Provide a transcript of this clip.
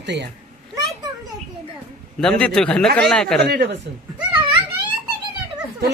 या. दम देतोय का? नकल नाही करत. नीट बसून.